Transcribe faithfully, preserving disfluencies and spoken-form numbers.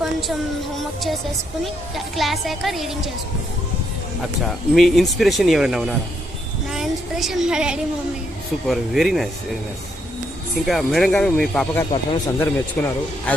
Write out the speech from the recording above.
కొంచెం హోంవర్క్ చేసేసుకుని క్లాస్ అయ్యాక రీడింగ్ చేసుకుంటాను. అచ్చా, మీ ఇన్స్పిరేషన్ ఎవరైనా ఉన్నారా? నా ఇన్స్పిరేషన్ మా daddy, mummy. Super, very nice, very nice. ఇంకా మేడం గారు, మీ పాప గారి పర్ఫార్మెన్స్ అందరూ మెచ్చుకున్నారు.